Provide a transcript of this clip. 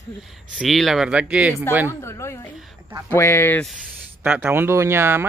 Sí, la verdad que, bueno. Está hondo el hoyo ahí. Pues, está hondo, doña.